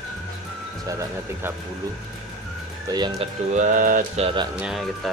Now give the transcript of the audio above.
Jaraknya 30. Untuk yang kedua jaraknya kita